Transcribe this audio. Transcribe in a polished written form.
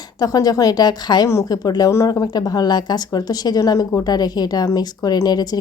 তখন যখন এটা খাই মুখে পড়লে অন্যরকম একটা ভালো লাগা কাজ করে। তো সেজন্য আমি গোটা রেখে এটা মিক্স করে নেড়েচেড়ে।